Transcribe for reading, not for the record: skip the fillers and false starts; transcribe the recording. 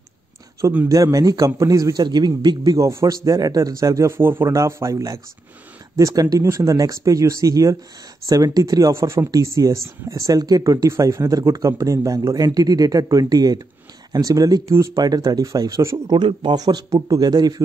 So there are many companies which are giving big, big offers there at a salary of 4, 4.5, 5 lakhs. This continues in the next page. You see here 73 offer from TCS, SLK 25, another good company in Bangalore, NTT Data 28, and similarly QSpider 35. So total offers put together, if you